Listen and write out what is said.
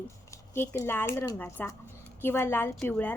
Cake लाल रंगाचा किंवा लाल पिवळा.